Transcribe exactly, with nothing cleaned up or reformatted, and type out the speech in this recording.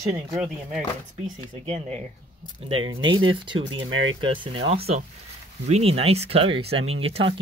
Shouldn't grow the American species. Again, they're they're native to the Americas, and they're also really nice covers. I mean, you're talking.